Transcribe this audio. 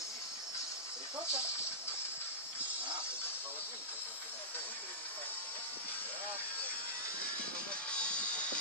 Решетка? А, это холодильник. Да.